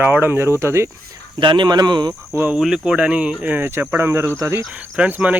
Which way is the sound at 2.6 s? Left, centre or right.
Centre.